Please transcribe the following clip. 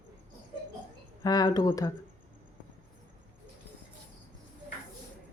হ্যাঁ, ওটুকু থাক।